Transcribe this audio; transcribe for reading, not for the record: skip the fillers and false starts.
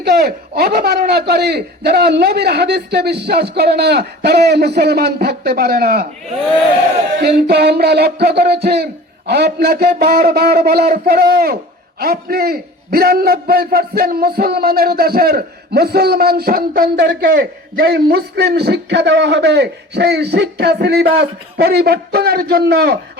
অবমাননা করে, যারা নবীর হাদিসকে বিশ্বাস করে না, তারাও মুসলমান থাকতে পারে না। কিন্তু আমরা লক্ষ্য করেছি, আপনাকে বারবার বলার পরেও আপনি 92% মুসলমানের দেশের মুসলমান সন্তানদেরকে যেই মুসলিম শিক্ষা দেওয়া হবে, সেই শিক্ষা সিলেবাস পরিবর্তনের জন্য।